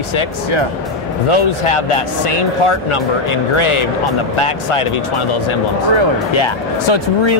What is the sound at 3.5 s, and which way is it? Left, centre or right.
Speech, left.